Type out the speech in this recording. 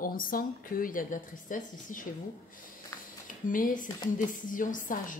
On sent qu'il y a de la tristesse ici chez vous, mais c'est une décision sage.